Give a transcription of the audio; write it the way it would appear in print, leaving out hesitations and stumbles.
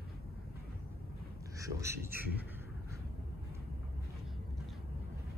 休息区。